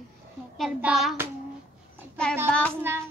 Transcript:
Trabaho. Trabaho. Ng